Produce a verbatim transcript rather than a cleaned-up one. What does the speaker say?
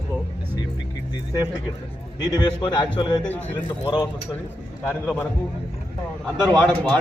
Safety kit ఇది. Safety kit దీన్ని వేసుకొని యాక్చువల్గా అయితే ఈ cylinder four hours వస్తుంది. కానీ ఇందులో మనకు అందరూ వాడకు.